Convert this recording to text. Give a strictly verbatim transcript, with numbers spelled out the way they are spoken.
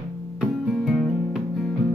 (no speech)